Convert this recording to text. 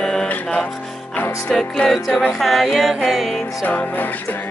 Lach. Oudste kleuter, waar ga je heen? Zometeen.